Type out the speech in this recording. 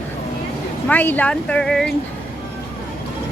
May lantern.